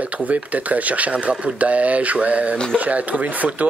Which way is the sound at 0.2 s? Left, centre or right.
Right.